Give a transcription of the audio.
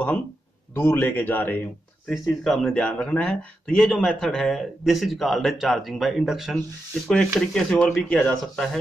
हम दूर लेके जा रहे हो। तो इस चीज का हमने ध्यान रखना है। तो ये जो मेथड है this is called charging by induction. इसको एक तरीके से और भी किया जा सकता है।